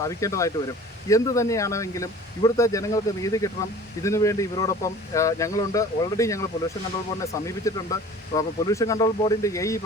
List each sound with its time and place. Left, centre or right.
0.0 s speech: centre